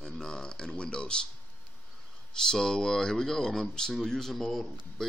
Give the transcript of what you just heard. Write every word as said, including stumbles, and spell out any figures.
in, uh, in Windows. So uh, here we go. I'm in single user mode.